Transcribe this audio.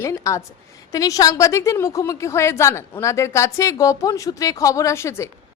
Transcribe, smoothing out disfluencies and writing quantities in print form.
আজ তিনি সাংবাদিকদের মুখোমুখি হয়ে জানান, ওনাদের কাছে গোপন সূত্রে খবর আসে যে।